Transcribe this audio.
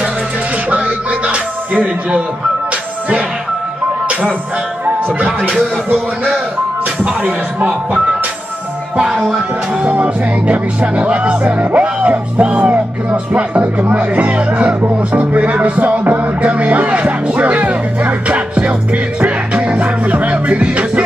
Get it, Jug. Yeah. Huh? It's a party going up. It's a party in this motherfucker. Bottle after on my chain got me shining like a sun. Cups filling up cause my Sprite looking muddy. Club going stupid, every song going dummy. I'm a top shelf nigga, I'm a top shelf bitch. Man, I'm a rap.